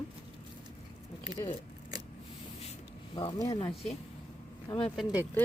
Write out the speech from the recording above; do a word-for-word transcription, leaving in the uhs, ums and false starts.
ขี้ดื้อ บอกแม่หน่อยสิ ทำไมเป็นเด็กดื้อ?